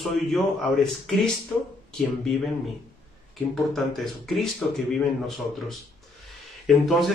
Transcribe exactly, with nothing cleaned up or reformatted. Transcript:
Soy yo, ahora es Cristo quien vive en mí. Qué importante eso, Cristo que vive en nosotros. Entonces,